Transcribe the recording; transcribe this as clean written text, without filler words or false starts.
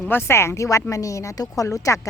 พ่อแสงที่วัดมณีนะ ทุกคนรู้จักกัน